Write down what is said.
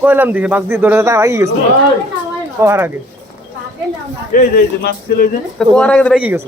কইলাম দিকে মাছ দিয়ে ধরে তা আগিয়ে গেছে কোহার আগে। এই যে মাছ ছিল, এই যে। তো কোহার আগে তো বেগিয়ে গেছে।